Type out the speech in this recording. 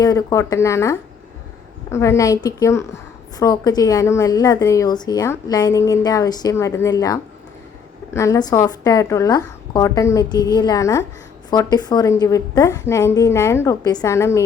ഒരു കോട്ടനാണ്. അപ്പോൾ നൈറ്റിക്കും ഫ്രോക്ക് ചെയ്യാനും എല്ലാത്തിനും യൂസ് ചെയ്യാം. ലൈനിങ്ങിന്റെ ആവശ്യം വരുന്നില്ല. നല്ല സോഫ്റ്റായിട്ടുള്ള കോട്ടൺ മെറ്റീരിയലാണ്. 44 ഇഞ്ച് വിഡ്ത്ത്, 99 റുപ്പീസാണ്.